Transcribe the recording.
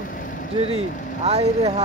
Dairy. আয় রে।